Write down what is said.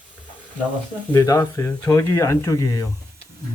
나왔어? 네, 나왔어요. 저기 안쪽이에요.